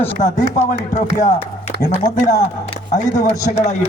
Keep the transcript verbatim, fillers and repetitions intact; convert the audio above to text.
ದೀಪಾವಳಿ ಟ್ರೋಫಿಯ ಇನ್ನು ಮುಂದಿನ ಐದು ವರ್ಷಗಳ ಈ.